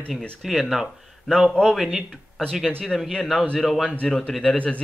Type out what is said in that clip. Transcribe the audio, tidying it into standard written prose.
Everything is clear now. Now all we need to, as you can see them here now, 0103, there is a